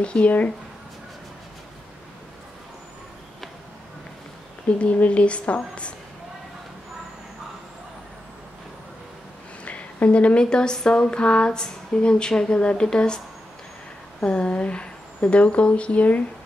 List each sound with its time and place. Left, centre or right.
0.0 s speech: left
4.7 s speech: left
9.7 s speech: left
14.2 s speech: left